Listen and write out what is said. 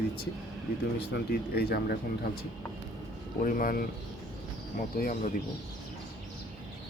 দিচ্ছি। দ্বিতীয় মিশ্রণটি এই যে আমরা এখন ঢালছি, পরিমাণ মতোই আমরা দিব।